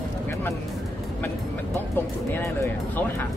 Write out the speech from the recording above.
งั้นมันต้องตรงจุดนี้แน่เลยอะเขาหา